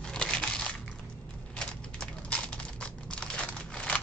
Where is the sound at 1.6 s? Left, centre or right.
Centre.